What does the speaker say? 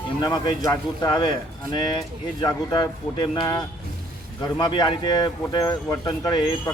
એમનામાં કંઈ જાગૃતતા આવે અને એ જાગૃતતા પોતે એમના ઘરમાં બી આ રીતે પોતે વર્તન કરે એ.